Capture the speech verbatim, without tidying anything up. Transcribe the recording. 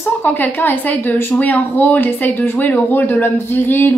Sens quand quelqu'un essaye de jouer un rôle, essaye de jouer le rôle de l'homme viril.